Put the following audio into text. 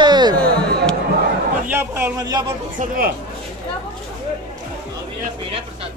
अलमरिया पर।